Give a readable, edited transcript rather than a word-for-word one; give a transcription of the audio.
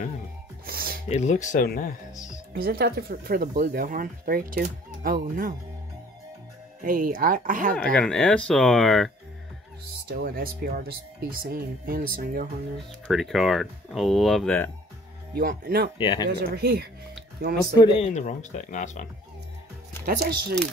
It looks so nice. Isn't that for the blue Gohan? 3, 2. Oh no. Hey, I have that. I got an SR. Still an SPR, just be seen. And the Son Gohan there. It's a pretty card. I love that. You want no? Yeah, it goes over here. You want me to put it in the wrong stack? No, that's fine. That's actually.